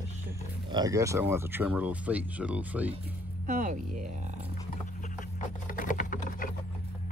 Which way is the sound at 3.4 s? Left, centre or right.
Right.